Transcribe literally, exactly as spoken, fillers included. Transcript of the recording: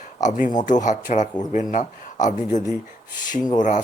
আপনি মোটেও হাতছাড়া করবেন না। আপনি যদি সিংহ রাশি।